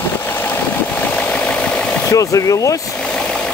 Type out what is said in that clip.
Все завелось.